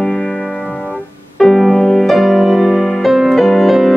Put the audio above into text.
(no speech)